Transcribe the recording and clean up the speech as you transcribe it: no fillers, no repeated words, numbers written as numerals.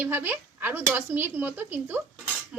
এভাবে আরও 10 মিনিট মতো কিন্তু।